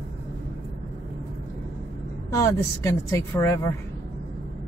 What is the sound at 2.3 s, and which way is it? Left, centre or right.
A woman's voice, centre.